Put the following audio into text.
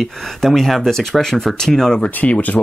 Then we have this expression for T naught over T, which is what